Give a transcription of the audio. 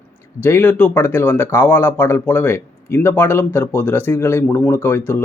Jailer 2 படத்தில் வந்த காவாலா பாடல் போலவே இந்த பாடலும் தற்போது ரசிகர்களை முணுமுணுக்க வைத்துள்ளது.